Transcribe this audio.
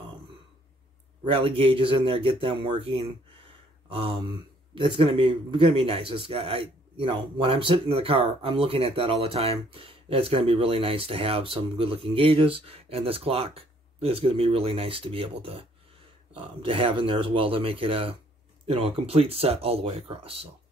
Rally gauges in there, get them working. It's gonna be nice. You know, when I'm sitting in the car, I'm looking at that all the time. It's gonna be really nice to have some good looking gauges, and this clock is gonna be really nice to be able to have in there as well, to make it a complete set all the way across. So.